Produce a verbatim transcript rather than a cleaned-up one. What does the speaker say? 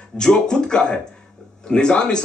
जो खुद का है निजाम।